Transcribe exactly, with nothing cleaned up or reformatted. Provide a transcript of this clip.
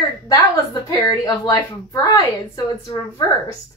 That was the parody of Life of Brian, so it's reversed.